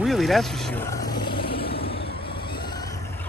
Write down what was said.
Wheelie, that's for sure.